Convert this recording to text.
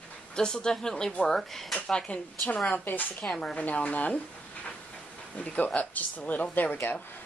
This will definitely work if I can turn around and face the camera every now and then. Maybe go up just a little. There we go.